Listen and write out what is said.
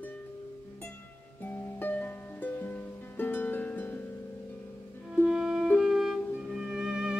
(no speech)